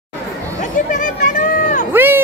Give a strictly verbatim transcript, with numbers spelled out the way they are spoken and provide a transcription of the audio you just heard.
Récupérez le ballon. Oui.